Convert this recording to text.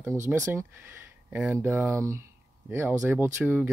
Nothing was missing. And yeah, I was able to get